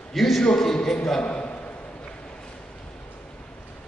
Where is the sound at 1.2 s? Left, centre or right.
Left.